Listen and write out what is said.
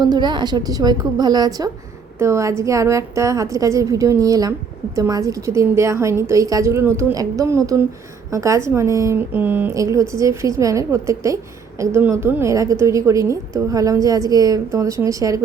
বন্ধুরা, আশা করছি সবাই খুব ভালো আছো। তো আজকে আরও একটা হাতের কাজের ভিডিও নিয়ে এলাম। তো মাঝে কিছুদিন দেওয়া হয়নি। তো এই কাজগুলো নতুন, একদম নতুন কাজ, মানে এগুলো হচ্ছে যে ফ্রিজ ম্যাগনেট, প্রত্যেকটাই একদম নতুন, এর আগে তৈরি করিনি। তো ভাবলাম যে আজকে তোমাদের সঙ্গে শেয়ার করি।